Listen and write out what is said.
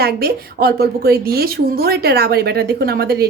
লাগবে। অল্প অল্প করে দিয়ে সুন্দর একটা রাবারি ব্যাটার দেখুন আমাদের।